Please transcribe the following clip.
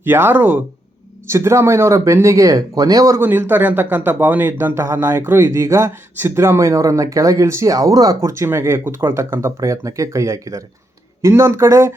ಯಾರು ಸಿದ್ದರಾಮಯ್ಯನವರ ಬೆನ್ನಿಗೆ ಕೊನೆಯವರೆಗೂ ನಿಲ್ತಾರೆ ಅಂತಕ್ಕಂಥ ಭಾವನೆ ಇದ್ದಂತಹ ನಾಯಕರು ಇದೀಗ ಸಿದ್ದರಾಮಯ್ಯನವರನ್ನು ಕೆಳಗಿಳಿಸಿ ಅವರು ಆ ಕುರ್ಚಿ ಮೇಲೆ ಕುತ್ಕೊಳ್ತಕ್ಕಂಥ ಪ್ರಯತ್ನಕ್ಕೆ ಕೈ ಹಾಕಿದ್ದಾರೆ. ಇನ್ನೊಂದು ಕಡೆ.